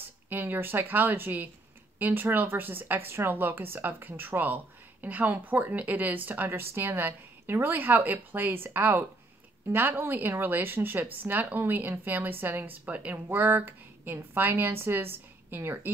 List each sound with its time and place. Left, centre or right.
0.3 s speech: right